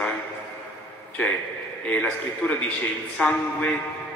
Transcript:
Cioè, la scrittura dice il sangue